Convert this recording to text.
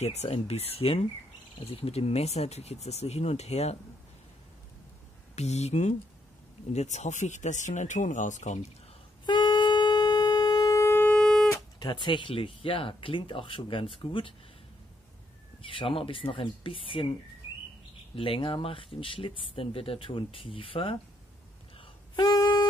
Jetzt ein bisschen. Also ich mit dem Messer tue ich jetzt das so hin und her biegen. Und jetzt hoffe ich, dass schon ein Ton rauskommt. Tatsächlich, ja, klingt auch schon ganz gut. Ich schaue mal, ob ich es noch ein bisschen länger mache, den Schlitz, dann wird der Ton tiefer.